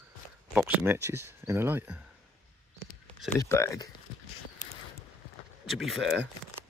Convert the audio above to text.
Box of matches and a lighter. So this bag, to be fair,